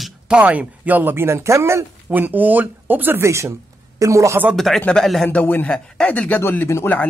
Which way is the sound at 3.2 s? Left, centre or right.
Right.